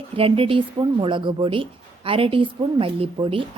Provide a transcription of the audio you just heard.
2 teaspoon മുളക് പൊടി, 1/2 teaspoon മല്ലിപ്പൊടി,